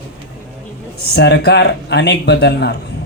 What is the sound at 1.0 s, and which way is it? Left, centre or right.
Speech, left.